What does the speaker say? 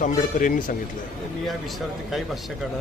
आंबेडकर यांनी सांगितलं आहे. मी या विषयावरती काही भाष्य करणार.